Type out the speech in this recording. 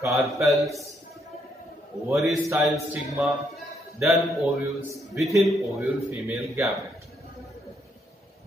Carpels, ovary style stigma, then ovules, within ovule female gamete.